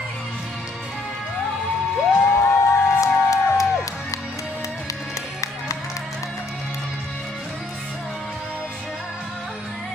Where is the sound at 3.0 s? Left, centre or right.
Left.